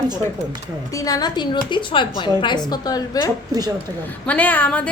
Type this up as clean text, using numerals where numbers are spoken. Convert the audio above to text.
6 point, হ্যাঁ। 3 আনা 3 রতি 6 পয়েন্ট। প্রাইস কত আসবে? 36,000 টাকা। মানে আমাদের।